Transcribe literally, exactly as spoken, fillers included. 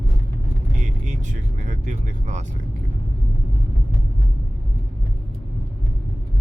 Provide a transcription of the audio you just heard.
І інших негативних наслідків.